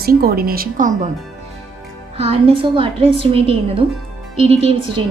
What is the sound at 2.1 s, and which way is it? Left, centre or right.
Speech, centre.